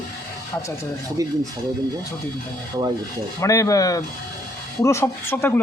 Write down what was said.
আচ্ছা আচ্ছা আচ্ছা। ছুটির দিন থাকে ওই দিনকে। ছুটির দিন থাকে। সবাই ঘুরতে আসে। মানে পুরো সব সপ্তাহ খুলে।